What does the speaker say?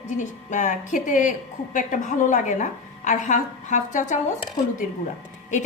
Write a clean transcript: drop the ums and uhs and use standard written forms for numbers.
জিনিস খেতে খুব একটা ভালো লাগে না। আর হাফ চা চামচ হলুদের গুঁড়া। এটা।